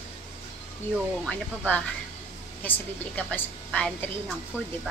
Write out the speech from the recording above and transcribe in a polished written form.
Yung ano pa ba? Kasi bibili ka pa sa pantry ng food, di ba?